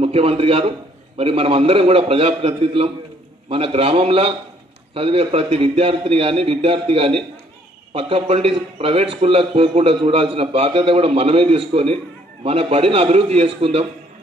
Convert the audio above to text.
ముఖ్యమంత్రి గారు, మరి మనం అందరం కూడా ప్రజాప్రతినిధులం. మన గ్రామంలో చదివే ప్రతి విద్యార్థిని కానీ విద్యార్థి కానీ పక్క పండి ప్రైవేట్ స్కూళ్ళకు పోకుండా చూడాల్సిన బాధ్యత కూడా మనమే తీసుకొని మన బడిని అభివృద్ధి చేసుకుందాం.